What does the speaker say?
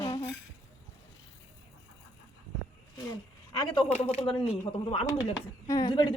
নেন। আগে তো প্রথম প্রথম জানেন নি, প্রথম প্রথম আনন্দ লাগছে। দুই বাড়ি।